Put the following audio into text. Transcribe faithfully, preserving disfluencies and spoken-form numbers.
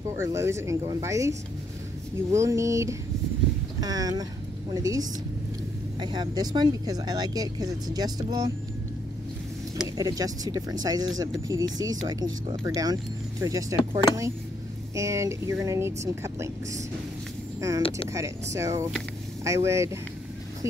Or Lowe's and go and buy these. You will need um, one of these. I have this one because I like it because it's adjustable. It adjusts to different sizes of the P V C, so I can just go up or down to adjust it accordingly. And you're gonna need some cup links um, to cut it. So I would clean